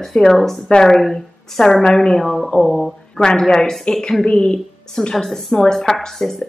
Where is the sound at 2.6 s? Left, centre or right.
Centre.